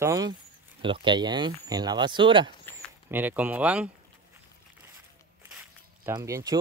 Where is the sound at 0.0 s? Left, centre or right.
Centre.